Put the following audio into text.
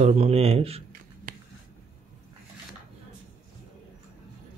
হরমোনের।